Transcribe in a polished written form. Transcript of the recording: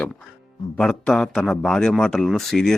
భర్త తన భార్య మాటలను సీరియస్.